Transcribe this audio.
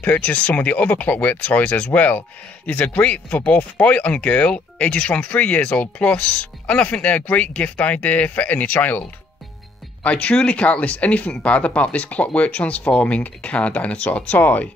purchase some of the other Clockwork toys as well. These are great for both boy and girl, ages from 3 years old plus, and I think they're a great gift idea for any child. I truly can't list anything bad about this Clockwork transforming car dinosaur toy.